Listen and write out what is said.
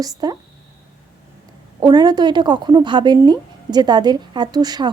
ওনারা তো এটা কখনো ভাবেননি যে তাদের এত।